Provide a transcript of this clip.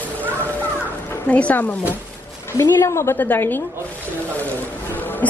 Naisama mo? Binilang mo ba ito, darling?